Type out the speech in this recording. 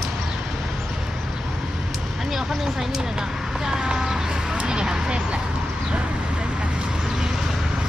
อันนี้เอาข้าวนึ่งใส่นี่เลยเนาะ เจ้า นี่ก็ทำเสร็จแหละ